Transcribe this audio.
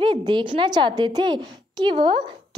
वे देखना चाहते थे कि वह।